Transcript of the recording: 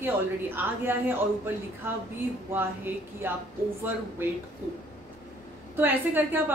Already आ गया है और ऊपर लिखा भी हुआ है कि आप ओवरवेट हो। तो ऐसे करके आप।